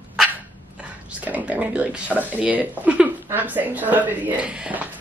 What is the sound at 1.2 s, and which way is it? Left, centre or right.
Speech, centre.